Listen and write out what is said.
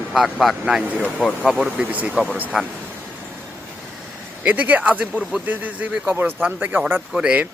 ফাঁক ফাঁক 904। খবর বিবিসি কবরস্থান। এদিকে আজিমপুর বুদ্ধিজীবী কবরস্থান থেকে হঠাৎ করে